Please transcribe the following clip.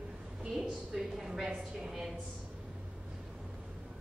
Head, so you can rest your hands.